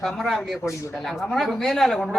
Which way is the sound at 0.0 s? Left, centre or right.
Centre.